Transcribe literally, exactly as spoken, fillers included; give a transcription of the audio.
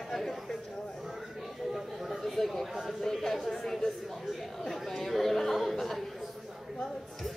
I've got a big toe. It's like I feel like I have to see this mall now if I ever go to Halifax. Well, it's.